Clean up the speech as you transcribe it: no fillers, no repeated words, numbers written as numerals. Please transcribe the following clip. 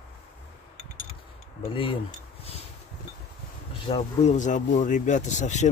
Блин. Забыл, забыл, ребята, совсем.